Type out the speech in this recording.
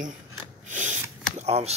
The